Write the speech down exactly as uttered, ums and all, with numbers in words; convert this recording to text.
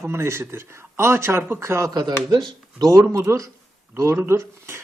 Çarpımına eşittir. A çarpı K kadardır. Doğru mudur? Doğrudur.